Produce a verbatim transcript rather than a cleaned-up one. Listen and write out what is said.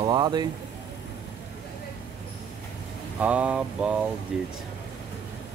Шоколады. Обалдеть.